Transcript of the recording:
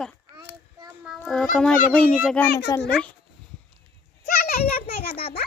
का माझ्या बहिणीचं गाणं चाललंय. चालायला जात नाही का दादा?